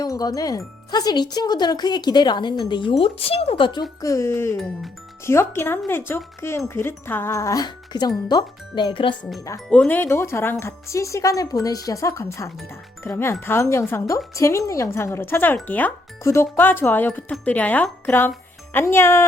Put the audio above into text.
거는 사실 이 친구들은 크게 기대를 안 했는데 이 친구가 조금 귀엽긴 한데 조금 그렇다. 그 정도? 네, 그렇습니다. 오늘도 저랑 같이 시간을 보내주셔서 감사합니다. 그러면 다음 영상도 재밌는 영상으로 찾아올게요. 구독과 좋아요 부탁드려요. 그럼 안녕!